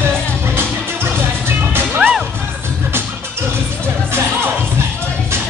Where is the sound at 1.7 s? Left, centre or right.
Right.